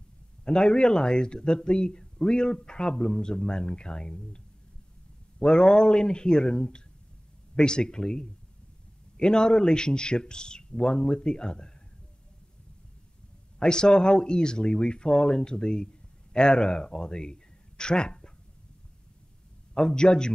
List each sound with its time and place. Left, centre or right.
0.5 s speech: centre
5.4 s speech: centre
13.6 s speech: centre
19.7 s speech: left